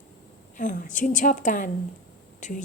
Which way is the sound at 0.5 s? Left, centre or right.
Left.